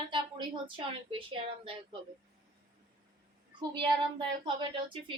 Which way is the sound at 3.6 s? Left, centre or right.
Centre.